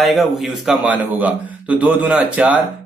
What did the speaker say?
आएगा वही उसका मान होगा। तो 2 दूना 4।